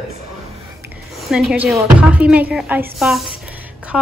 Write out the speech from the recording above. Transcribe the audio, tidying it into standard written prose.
And then here's your little coffee maker, ice box,